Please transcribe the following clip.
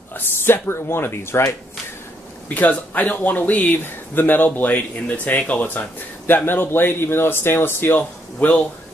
A separate one of these, right? Because I don't want to leave the metal blade in the tank all the time. That metal blade, even though it's stainless steel, will